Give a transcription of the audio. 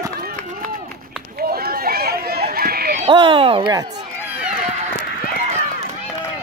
Oh, rats.